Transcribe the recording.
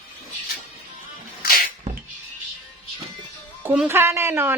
คุ้มค่าแน่นอน